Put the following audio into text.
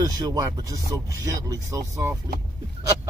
She'll wipe it just so gently, so softly.